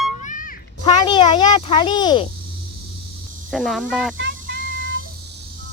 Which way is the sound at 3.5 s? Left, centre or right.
Centre.